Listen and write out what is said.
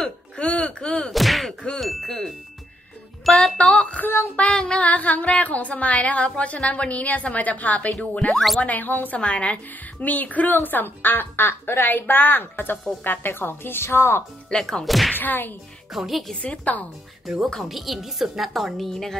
คือ เปิดโต๊ะเครื่องแป้งนะคะ ครั้งแรกของสมายนะคะ เพราะฉะนั้นวันนี้เนี่ยสมายจะพาไปดูนะคะ ว่าในห้องสมายนั้นมีเครื่องสำอางอะไรบ้างเราจะโฟกัสแต่ของที่ชอบและของที่ใช่ ของที่อยากจะซื้อต่อ หรือว่าของที่อินที่สุดณตอนนี้นะคะ